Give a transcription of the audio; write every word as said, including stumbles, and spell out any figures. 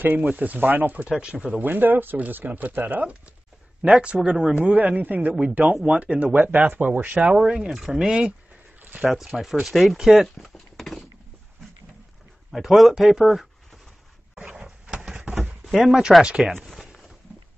Came with this vinyl protection for the window, so we're just gonna put that up. Next, we're gonna remove anything that we don't want in the wet bath while we're showering. And for me, that's my first aid kit, my toilet paper, and my trash can.